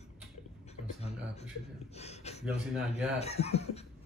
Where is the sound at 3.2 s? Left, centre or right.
Left.